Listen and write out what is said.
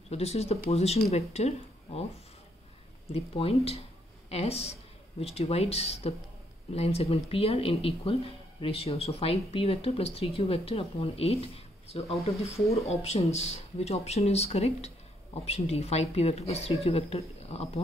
So this is the position vector of the point S, which divides the line segment PR in equal ratio. So 5p vector plus 3q vector upon 8. So out of the four options, which option is correct? Option D, 5p vector plus 3q vector upon